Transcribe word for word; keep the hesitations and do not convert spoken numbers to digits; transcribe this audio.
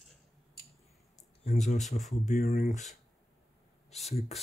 And those are for bearings six.